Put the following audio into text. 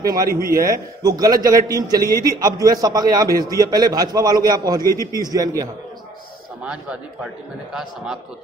छापेमारी हुई है वो गलत जगह टीम चली गई थी, अब जो है सपा के यहाँ भेज दी है, पहले भाजपा वालों के यहाँ पहुंच गई थी, पीयूष जैन के यहाँ। समाजवादी पार्टी मैंने कहा समाप्त होती।